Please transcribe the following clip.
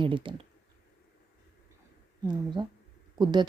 ಹಿಡಿತೇನೆ ರೀ. ಹೌದಾ? ಕುದ್ದ.